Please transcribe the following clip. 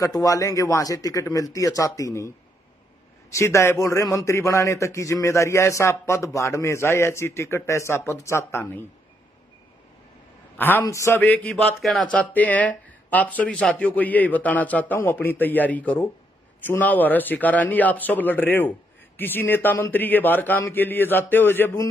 कटवा लेंगे, वहां से टिकट मिलती है, चाहती नहीं। सीधा है बोल रहे मंत्री बनाने तक की जिम्मेदारी, ऐसा पद भाड़ में जाए, ऐसी टिकट, ऐसा पद चाहता नहीं। हम सब एक ही बात कहना चाहते हैं, आप सभी साथियों को यही बताना चाहता हूं, अपनी तैयारी करो। चुनाव हर शिकारा नहीं, आप सब लड़ रहे हो। किसी नेता मंत्री के बाहर काम के लिए जाते हो, जब उन